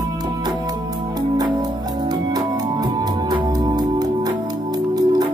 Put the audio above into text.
(no speech)